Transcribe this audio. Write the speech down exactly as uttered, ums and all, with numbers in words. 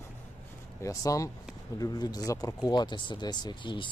Я сам люблю запаркуватися десь в якійсь.